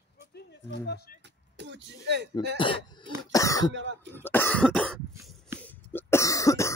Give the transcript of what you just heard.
Poutine, eh, eh, eh, Poutine, caméra.